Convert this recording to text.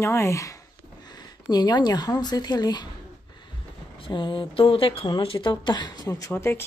Nhỏ này, nhiều nhỏ nhiều không xứ thế li tu tới không nó chỉ tao ta, chẳng chúa tới.